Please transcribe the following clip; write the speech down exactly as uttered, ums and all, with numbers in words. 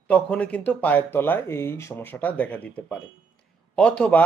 তখনই কিন্তু পায়ের তলায় এই সমস্যাটা দেখা দিতে পারে। অথবা।